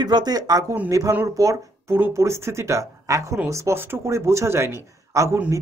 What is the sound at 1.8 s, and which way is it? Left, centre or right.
Speech, right.